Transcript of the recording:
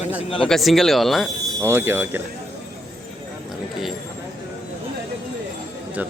ఒక సింగిల్ కావాలనా? ఓకే ఓకేరా. మనకి జత.